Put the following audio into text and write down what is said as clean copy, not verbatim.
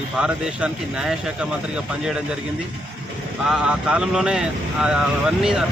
భారతదేశానికి న్యాయశాఖ మంత్రిగా పనిచేయడం జరిగింది. ఆ కాలంలోనే అవన్నీ.